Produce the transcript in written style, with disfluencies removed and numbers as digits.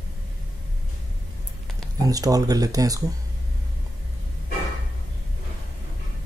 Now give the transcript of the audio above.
Install कर लेते हैं इसको।